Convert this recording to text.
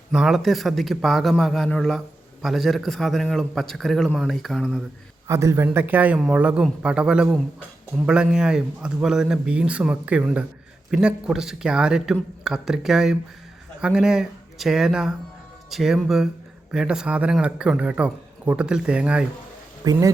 നാളത്തെ സദ്യക്ക് പാകമാകാനുള്ള പലചരക്ക് സാധനങ്ങളും പച്ചക്കറികളുമാണ് ഈ കാണുന്നത്. അതിൽ വെണ്ടയ്ക്കായും മുളകും പടവലവും കുമ്പളങ്ങയായും അതുപോലെ തന്നെ ബീൻസുമൊക്കെയുണ്ട്. പിന്നെ കുറച്ച് ക്യാരറ്റും കത്രിക്കായും അങ്ങനെ ചേന, ചേമ്പ് വേണ്ട സാധനങ്ങളൊക്കെ ഉണ്ട് കേട്ടോ. കൂട്ടത്തിൽ തേങ്ങായും. പിന്നെ.